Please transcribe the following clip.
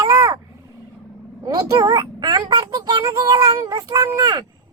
গেল। মিঠু আম পাড়তে কেন যে গেল আমি বুঝলাম না।